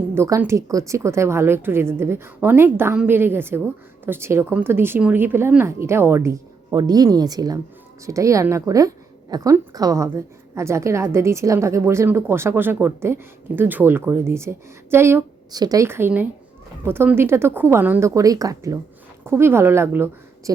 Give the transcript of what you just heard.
দোকান ঠিক করছি কোথায় ভালো একটু রেটে দেবে। অনেক দাম বেড়ে গেছে গো। তো সেরকম তো দেশি মুরগি পেলাম না, এটা অডিই নিয়েছিলাম, সেটাই রান্না করে এখন খাওয়া হবে। আর যাকে রাঁধতে দিয়েছিলাম তাকে বলেছিলাম একটু কষা কষা করতে, কিন্তু ঝোল করে দিয়েছে। যাই হোক, সেটাই খাই নাই। প্রথম দিনটা তো খুব আনন্দ করেই কাটলো, খুবই ভালো লাগলো।